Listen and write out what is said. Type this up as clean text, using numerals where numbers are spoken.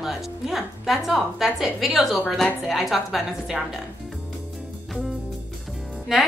Much. Yeah, that's all. That's it. Video's over. That's it. I talked about Necessaire. I'm done. Next.